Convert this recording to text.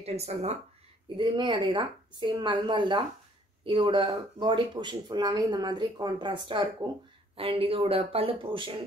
சொல்லலாம். இதுவுமே அதே தான், சேம் மல்மல் தான். இதோட பாடி போர்ஷன் ஃபுல்லாகவே இந்த மாதிரி கான்ட்ராஸ்டாக இருக்கும். அண்ட் இதோட பல்லு போர்ஷன்.